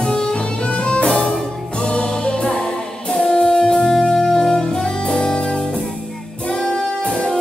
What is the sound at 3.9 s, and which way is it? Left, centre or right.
Music, centre.